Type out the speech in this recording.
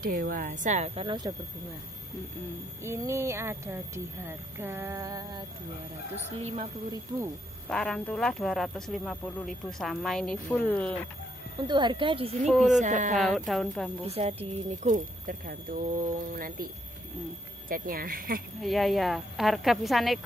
Dewasa karena sudah berbunga. Ini ada di harga 250.000. Tarantula 250.000 sama ini full. Untuk harga di sini full bisa daun bambu. Bisa dinego tergantung nanti catnya. Iya ya, harga bisa nego.